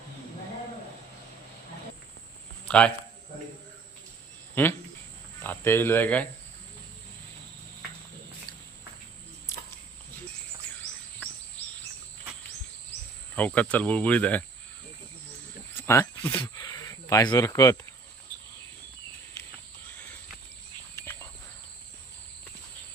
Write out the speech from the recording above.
काय? हम्म? तात्या येईल आहे काय? अवकात चल, बुळबुळीत आहे. हा, पाय सरकत.